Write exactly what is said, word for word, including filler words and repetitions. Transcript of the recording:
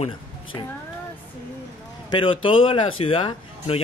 Sí. Ah, sí, no. Pero toda la ciudad nos